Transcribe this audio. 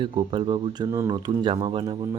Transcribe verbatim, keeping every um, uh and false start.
গোপালবাবুর জন্য নতুন জামা বানাবো না।